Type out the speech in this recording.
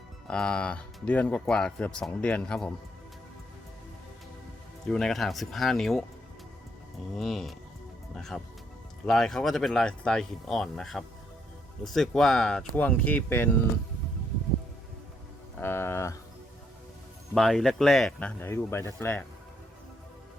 เดือนกว่าๆเกือบ 2 เดือนครับผม อยู่ในกระถาง 15 นิ้ว นี่ นะครับ ลายเขาก็จะเป็นลายสไตล์หินอ่อนนะครับ รู้สึกว่าช่วงที่เป็น ใบแรกๆนะเดี๋ยวให้ดูใบแรกๆ